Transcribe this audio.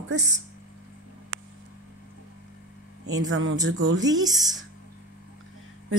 Een van onze goldies. We